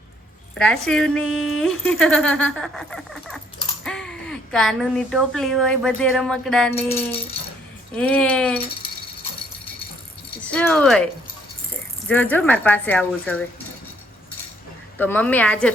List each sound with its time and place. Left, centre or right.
0.6 s a woman's voice: centre
7.1 s rattle: centre
7.9 s a woman's voice: centre
10.4 s a woman's voice: centre
14.9 s a woman's voice: centre